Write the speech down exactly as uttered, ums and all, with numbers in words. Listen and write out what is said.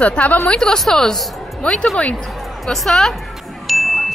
Tava muito gostoso. Muito, muito. Gostou?